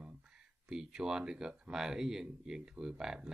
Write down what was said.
ពីរជាន់ឬក៏ខ្មៅអីយើងធ្វើបែប។